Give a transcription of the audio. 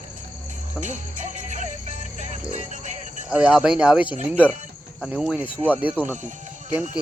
સમજો? હવે આ ભાઈને આવે છે નીંદર અને હું એને સુવા દેતો નથી, કેમ કે.